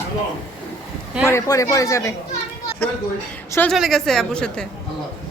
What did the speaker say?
পরে পরে পরে যাবে। সোহেল চলে গেছে আব্বুর সাথে।